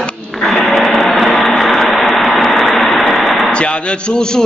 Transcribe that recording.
甲的初速。